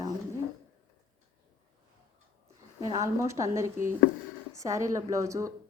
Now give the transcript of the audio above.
ఉంది. నేను ఆల్మోస్ట్ అందరికీ శారీలో బ్లౌజు.